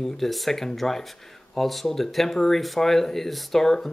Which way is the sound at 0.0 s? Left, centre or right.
Centre.